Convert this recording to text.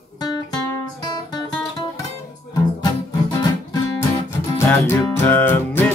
Now you turn me.